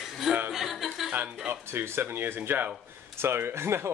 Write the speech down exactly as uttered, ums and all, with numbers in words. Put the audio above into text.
Um, and up to seven years in jail. So now.